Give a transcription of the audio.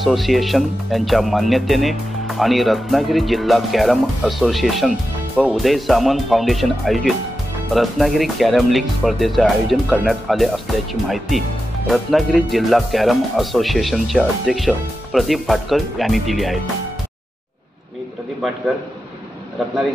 Association यांच्या मान्यतेने आणि रत्नागिरी जिल्हा कॅरम असोसिएशन व उदय सामंत फाउंडेशन आयोजित रत्नागिरी कॅरम लीग स्पर्धेचे आयोजन करण्यात आले असल्याची माहिती रत्नागिरी जिल्हा कॅरम असोसिएशनचे अध्यक्ष प्रदीप भाटकर यांनी दिली आहे. मी प्रदीप भाटकर, रत्नागिरी.